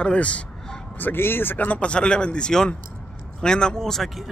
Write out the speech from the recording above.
Tardes. Pues aquí sacando pasarle la bendición. Hoy andamos aquí.